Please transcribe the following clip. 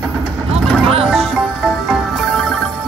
Oh my gosh.